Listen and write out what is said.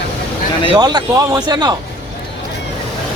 জলটা কম হচ্ছে না।